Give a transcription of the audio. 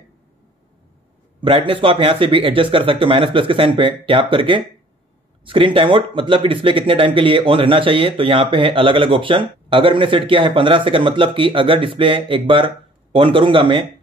Brightness को आप यहाँ से भी एडजस्ट कर सकते हो माइनस प्लस के साइन पे टैप करके। Screen time out मतलब कि डिस्प्ले कितने टाइम के लिए ऑन रहना चाहिए, तो यहाँ पे है अलग अलग ऑप्शन। अगर मैंने सेट किया है 15 सेकंड, मतलब कि अगर डिस्प्ले एक बार ऑन करूंगा मैं।